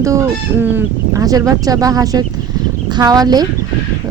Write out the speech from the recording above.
হাঁসের বাচ্চা বা হাঁসের খাওয়ালে।